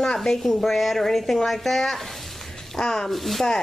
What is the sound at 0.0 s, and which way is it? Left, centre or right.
A woman's voice, centre.